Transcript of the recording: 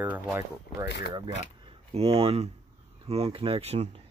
Like right here, I've got one connection.